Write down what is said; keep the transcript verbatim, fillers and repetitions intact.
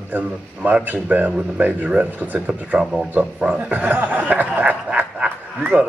In the marching band with the majorettes, because they put the trombones up front. You know.